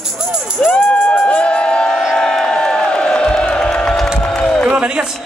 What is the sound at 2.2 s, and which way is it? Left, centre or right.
Music, centre.